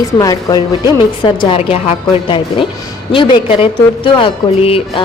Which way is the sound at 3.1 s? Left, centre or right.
Left.